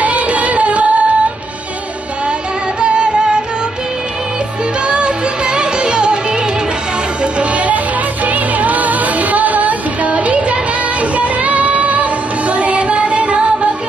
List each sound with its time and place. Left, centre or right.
0.0 s music: right
4.8 s music: right
7.3 s music: right